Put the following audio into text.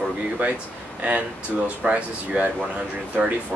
gigabytes, and to those prices you add 130 for